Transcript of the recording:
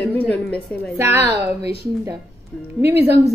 Mimi ndo nimesema hivi. Sawa, umeshinda. Mimi zangu.